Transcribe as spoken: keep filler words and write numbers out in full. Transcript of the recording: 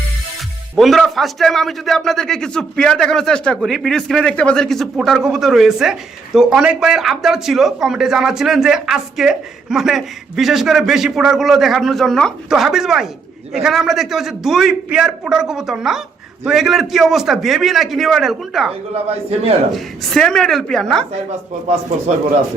বন্ধুরা, first time আমি যদি আপনাদেরকে কিছু পেয়ার দেখানোর চেষ্টা করি, ভিডিও স্ক্রিনে দেখতে পাচ্ছেন কিছু পোটার কবুতর রয়েছে। তো অনেক ভাইয়ের আবদার ছিল, কমেন্টে জানাচ্ছিলেন যে আজকে মানে বিশেষ করে বেশি পোটারগুলো দেখানোর জন্য। তো হাফিজ ভাই, এখানে আমরা দেখতে পাচ্ছি দুই পেয়ার পোটার কবুতর না? তো এগুলোর কি অবস্থা, বেবি নাকি নিউ অ্যাডাল, কোনটা? এগুলা ভাই semi adult. Semi adult pair না? চার পাঁচ ফোর পাঁচ ফোর ছয় ফোর আছে।